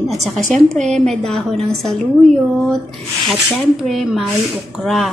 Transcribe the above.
At saka syempre may dahon ng saluyot. At syempre may okra.